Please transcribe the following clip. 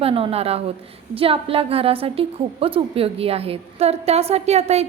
बनवणार आहोत, जे आपल्या घरासाठी खूपच उपयोगी आहेत. तर त्यासाठी आता.